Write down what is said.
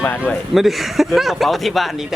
มาด้วย ไม่ได้ ลืมกระเป๋าที่บ้านอีก